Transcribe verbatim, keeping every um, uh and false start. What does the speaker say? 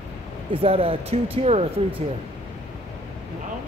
Is that a two-tier or a three-tier? I don't